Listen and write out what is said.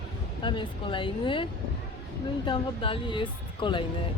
Tam jest kolejny. No i tam w oddali jest kolejny.